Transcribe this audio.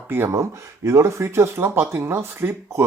mm. இதோட ஃபீச்சர்ஸ்லாம் பார்த்தீங்கன்னா sleep.